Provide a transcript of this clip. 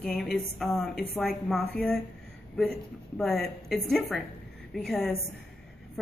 Game is it's like Mafia, but it's different because.